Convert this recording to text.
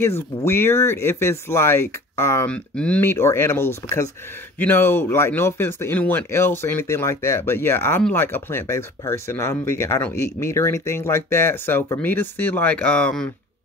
It's weird if it's like meat or animals because, you know, like, no offense to anyone else or anything like that, but yeah, I'm like a plant-based person. I'm vegan. I don't eat meat or anything like that. So for me to see like